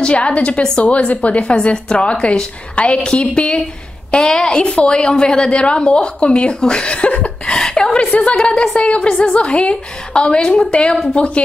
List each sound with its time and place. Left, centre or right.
0.0 s a woman's voice: left
7.5 s a woman's voice: centre